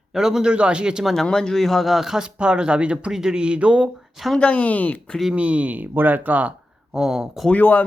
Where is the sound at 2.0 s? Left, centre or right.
Centre.